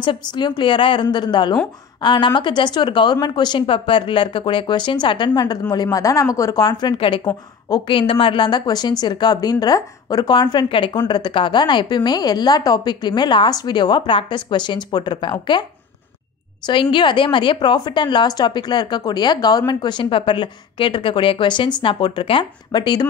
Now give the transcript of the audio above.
கான்செப்ட்ஸ்லையும் கிளியராக இருந்திருந்தாலும் நமக்கு ஜஸ்ட் ஒரு கவர்மெண்ட் கொஸ்டின் பேப்பரில் இருக்கக்கூடிய கொஸ்டின்ஸ் அட்டன் பண்ணுறது மூலிமா தான் நமக்கு ஒரு கான்ஃபிடென்ட் கிடைக்கும். ஓகே, இந்த மாதிரிலாம் தான் கொஸ்டின்ஸ் இருக்குது அப்படின்ற ஒரு கான்ஃபிடென்ட் கிடைக்குன்றதுக்காக நான் எப்பயுமே எல்லா டாப்பிக்லையுமே லாஸ்ட் வீடியோவாக ப்ராக்டிஸ் கொஸ்டின்ஸ் போட்டிருப்பேன். ஓகே, ஸோ இங்கேயும் அதே மாதிரியே profit and loss டாப்பிக்கில் இருக்கக்கூடிய கவர்மெண்ட் கொஸ்டின் பேப்பரில் கேட்டிருக்கக்கூடிய கொஸ்டின்ஸ் நான் போட்டிருக்கேன். பட் இது